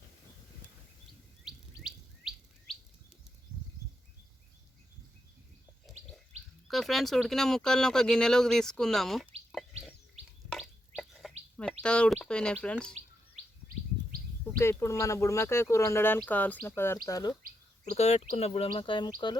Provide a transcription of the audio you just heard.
Okay friends, ఉడికిన ముక్కలను ఒక గిన్నెలోకి తీసుకుందాము. మెత్తగా ఉడికిపోయినాయి ఫ్రెండ్స్. ఓకే, ఇప్పుడు మన బుడమకాయ కూర వండడానికి కావాల్సిన పదార్థాలు: ఉడకబెట్టుకున్న బుడమకాయ ముక్కలు.